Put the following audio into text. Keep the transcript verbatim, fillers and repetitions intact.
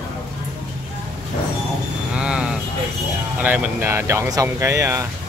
À, ở đây mình chọn xong cái.